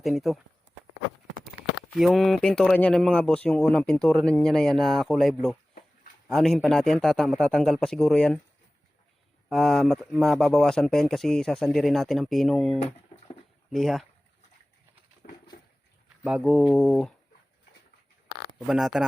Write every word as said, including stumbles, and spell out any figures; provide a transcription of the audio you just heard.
Ito. Yung pintura niya ng mga boss, yung unang pintura niya na yan na kulay blue. Anuhin pa natin yan, tata, matatanggal pa siguro yan. Uh, mat- mababawasan pa yan kasi sasandirin natin ng pinong liha bago babanatan.